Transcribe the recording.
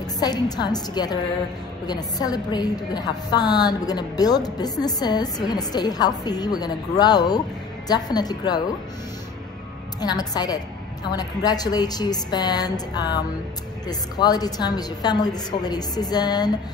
Exciting times together. We're gonna celebrate, we're gonna have fun, we're gonna build businesses, we're gonna stay healthy, we're gonna grow, definitely grow. And I'm excited. I wanna congratulate you, spend this quality time with your family this holiday season.